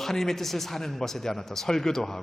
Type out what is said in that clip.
하나님의 뜻을 사는 것에 대한 어떤 설교도 하고.